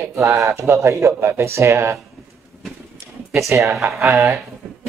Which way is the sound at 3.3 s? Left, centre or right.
Right.